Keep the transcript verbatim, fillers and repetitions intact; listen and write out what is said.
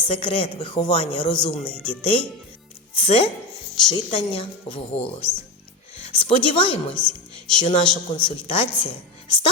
Секрет виховання розумних дітей – це читання вголос. Сподіваємось, що наша консультація стане